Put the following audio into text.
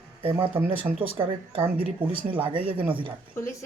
એમાં તમને સંતોષકારક કામગીરી પોલીસની લાગે છે કે નથી લાગતી? પોલીસે.